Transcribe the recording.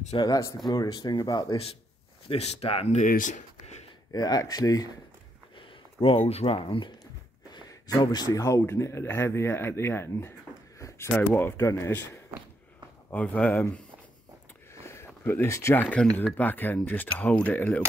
So that's the glorious thing about this stand, is it actually rolls round. It's obviously holding it at the heavier at the end. So what I've done is I've put this jack under the back end just to hold it a little.